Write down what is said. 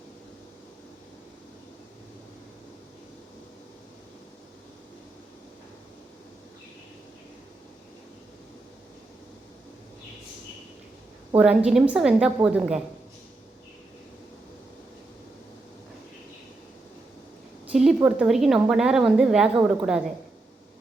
ஒரு 5 நிமிஷம் வெந்தால் போதுங்க. சில்லி பொறுத்த வரைக்கும் ரொம்ப நேரம் வந்து வேக விடக்கூடாது.